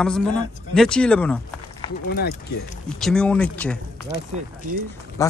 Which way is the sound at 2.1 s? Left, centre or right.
Left.